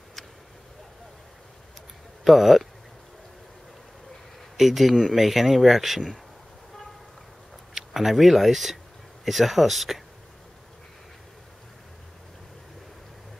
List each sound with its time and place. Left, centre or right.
2.2 s speech: centre
4.6 s speech: centre
7.7 s speech: centre